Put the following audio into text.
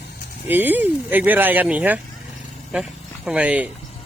อีเอ็งเป็นอะไรกันนี่ฮะ ฮะทำไม